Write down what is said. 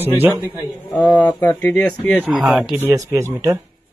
आपका TDS pH meter. हाँ, TDS pH meter.